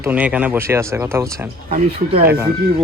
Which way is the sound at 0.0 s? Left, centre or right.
Centre.